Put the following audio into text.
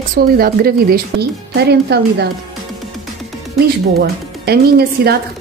Sexualidade, gravidez e parentalidade. Lisboa, a minha cidade.